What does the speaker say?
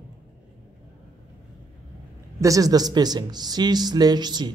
This is the spacing, C slash C.